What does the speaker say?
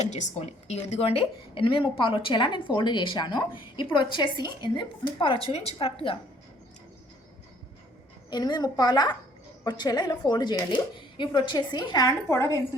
Check చేసుకోవాలి. ఇదిగోండి 8.75 వచ్చేలా నేను ఫోల్డ్ చేశాను. ఇప్పుడు వచ్చేసి 8.75 చూపించు కరెక్ట్గా 8.75 వచ్చేలా ఇలా ఫోల్డ్ చేయాలి. ఇప్పుడు వచ్చేసి హ్యాండ్ పొడవు ఎంత.